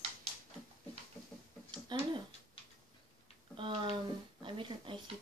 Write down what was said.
I don't know. I made an icy.